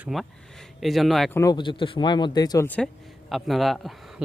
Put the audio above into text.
সময়, এই জন্য এখনও উপযুক্ত সময়ের মধ্যেই চলছে। আপনারা।